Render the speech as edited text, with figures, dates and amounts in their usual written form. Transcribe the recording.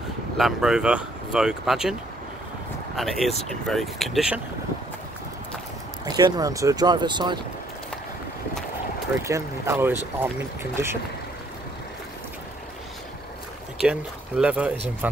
Land Rover Vogue badging, and it is in very good condition. Again, round to the driver's side, where again the alloys are mint condition. Again, leather is in fantastic.